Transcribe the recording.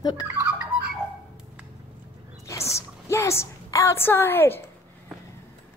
Look. Yes, yes, outside!